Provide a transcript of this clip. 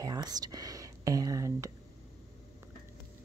Past, and.